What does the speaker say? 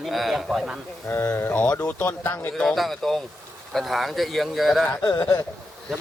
นี่มันเอียงปล่อยมัน เอออ๋อดูต้นตั้งให้ตรง ตั้งให้ตรงกระถางจะเอียงจะได้ เออ